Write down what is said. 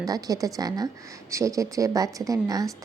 খেতে চায় না, সেক্ষেত্রে বাচ্চাদের নাস্তা।